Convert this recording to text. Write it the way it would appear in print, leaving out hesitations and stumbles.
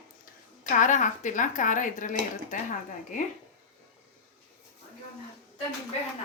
ಖಾರ ಹಾಕ್ತಿಲ್ಲ, ಖಾರ ಇದರಲ್ಲೇ ಇರುತ್ತೆ. ಹಾಗಾಗಿ ಹಾಗೆ ಒಂದು ಅರ್ಧ ನಿಂಬೆಹಣ್ಣು.